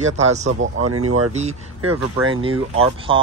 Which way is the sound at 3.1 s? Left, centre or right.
Centre.